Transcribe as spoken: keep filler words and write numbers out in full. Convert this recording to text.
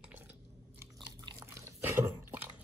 (no speech)